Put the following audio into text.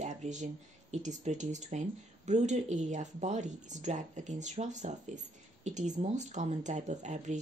Abrasion. It is produced when broader area of body is dragged against rough surface. It is most common type of abrasion.